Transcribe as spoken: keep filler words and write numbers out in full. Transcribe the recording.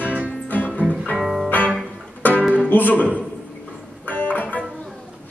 Ուզում եմ։